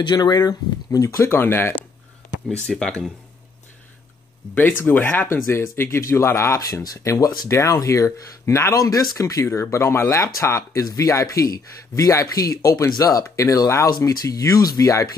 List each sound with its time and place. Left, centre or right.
0.0 s speech: left
2.5 s speech: centre
4.6 s speech: left
7.4 s speech: left
13.2 s speech: left